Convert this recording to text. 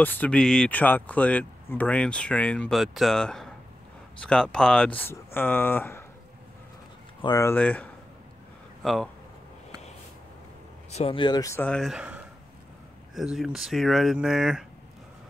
Supposed to be chocolate brain strain, but it's got pods. Where are they? Oh. It's on the other side, as you can see right in there.